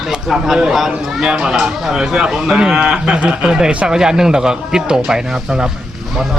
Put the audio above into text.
แม่มาละเออเสื้อผมนะ ตัวนี้น่าจะเปิดได้สักระยะหนึ่งแล้วก็ปิดโตไปนะครับสำหรับบอล